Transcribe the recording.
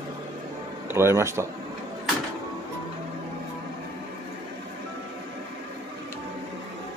捉えました。